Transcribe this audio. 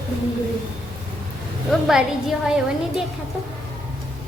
ડુંગળી. બળી ગયો હોય એવો નહીં દેખાતો.